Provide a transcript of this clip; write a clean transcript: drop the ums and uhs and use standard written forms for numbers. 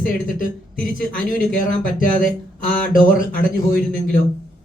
എടുത്തിട്ട് തിരിച്ച് അനുവിന് കയറാൻ പറ്റാതെ ആ ഡോറ് അടഞ്ഞു പോയിരുന്നെങ്കിലോ?